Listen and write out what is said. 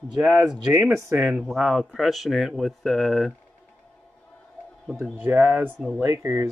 Jazz Jamison. Wow, crushing it with the Jazz and the Lakers.